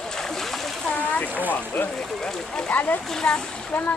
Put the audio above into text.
Gefahren und alles und da, wenn man